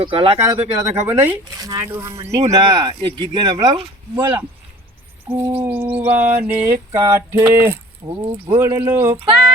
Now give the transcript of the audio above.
કલાકાર હતો પેલા, તને ખબર નહીં? ના ડોહા, મને હું ના એક ગીત ગાઈને સંભળાવું? બોલો. કુવાને કાંઠે હું ઘોડલો.